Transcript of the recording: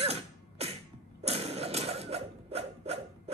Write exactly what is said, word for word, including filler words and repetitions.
(no speech)